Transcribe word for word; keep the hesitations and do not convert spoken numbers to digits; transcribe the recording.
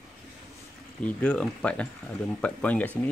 Tiga, empat lah. Ada empat point kat sini.